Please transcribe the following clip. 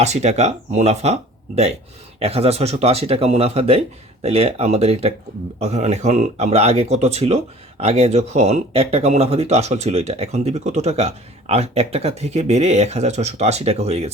টাকা মুনাফা দেয়, 1680 টাকা মুনাফা দেয়। তাহলে আমাদের এটা এখন আমরা আগে কত ছিল, আগে যখন 1 টাকা মুনাফা দিত আসল ছিল এটা, এখন দিবে কত টাকা, আর 1 টাকা থেকে বেড়ে 1680 টাকা হয়ে গেছে।